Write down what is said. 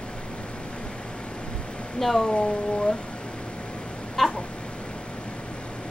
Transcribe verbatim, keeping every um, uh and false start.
No. Apple.